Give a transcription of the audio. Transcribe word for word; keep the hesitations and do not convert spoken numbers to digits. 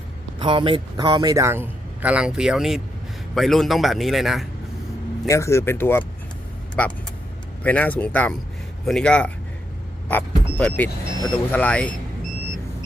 ท่อไม่ท่อไม่ดังกำลังเฟี้ยวนี่ วัยรุ่นต้องแบบนี้เลยนะ เนี่ยคือเป็นตัว ปรับ ไฟหน้าสูงต่ำตัวนี้ก็ ปรับเปิดปิดประตูสไลด์